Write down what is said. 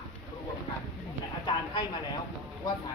รวมกันแต่อาจารย์ให้มาแล้วว่า